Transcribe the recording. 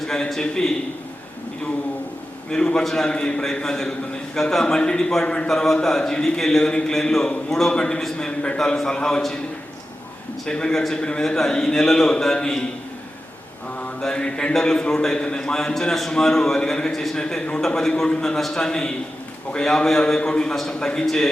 కానీ చెప్పి ఇటు మెరుగుపరచడానికి ప్రయత్నాలు జరుగుతున్నాయి. గత మల్టీ డిపార్ట్మెంట్ తర్వాత జీడీకే 11 ఇంక్లైన్లో మూడో కంటిన్యూస్ మైన్ పెట్టాలని సలహా వచ్చింది. చైర్మన్ గారు చెప్పిన మీదట ఈ నెలలో దాని టెండర్లు ఫ్లోట్ అవుతున్నాయి. మా అంచనా సుమారు అది కనుక చేసినట్టే 110 కోట్ల నష్టాన్ని ఒక 50-60 కోట్ల నష్టం తగ్గించే.